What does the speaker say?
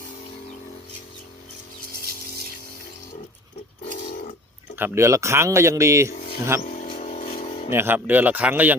ครับเดือนละครั้งก็ยังดีนะครับ เนี่ยครับ เดือนละครั้งก็ยัง